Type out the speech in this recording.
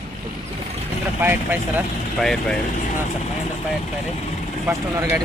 Mahindra 585 sir. 585. ಹಾಂ sir, Mahendra 585 ರೀ. First owner ಗಾಡಿ.